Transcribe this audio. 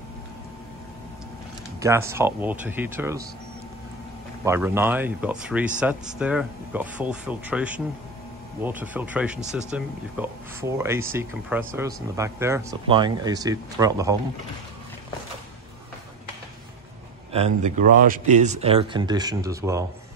Gas hot water heaters by Rinnai. You've got 3 sets there. You've got full filtration, water filtration system. You've got 4 AC compressors in the back there, supplying AC throughout the home. And the garage is air conditioned as well.